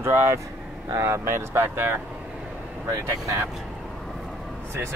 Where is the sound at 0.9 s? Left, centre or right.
Right.